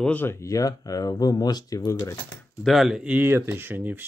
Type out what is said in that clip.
Тоже вы можете выиграть. Далее, и это еще не все.